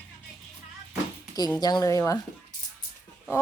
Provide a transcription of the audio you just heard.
เก่งจังเลยวะ